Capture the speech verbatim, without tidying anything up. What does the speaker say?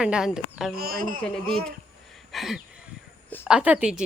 ಅಂಡ ಅಂದು ಅವು ಅಂಚನೆ ದೀದ್ ಅತತಿಜಿ.